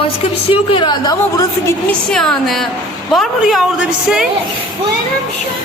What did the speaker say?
Başka bir şey yok herhalde ama burası gitmiş yani. Var mı Rüya orada bir şey? Bu evde bir şey.